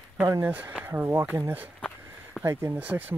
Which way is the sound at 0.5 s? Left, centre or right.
Right.